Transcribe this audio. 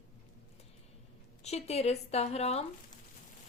400 грам.